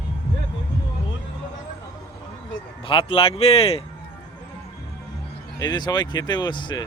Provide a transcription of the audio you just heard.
ভাত লাগবে? এই যে সবাই খেতে বসছে।